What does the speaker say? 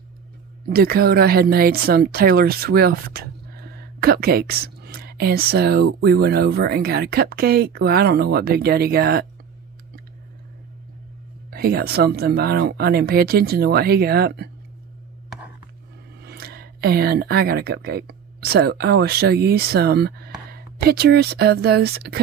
Dakota had made some Taylor Swift cupcakes. And so we went over and got a cupcake. Well, I don't know what Big Daddy got. He got something, but I didn't pay attention to what he got. And I got a cupcake. So I will show you some pictures of those.